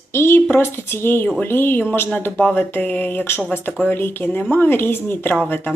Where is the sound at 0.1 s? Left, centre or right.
Left.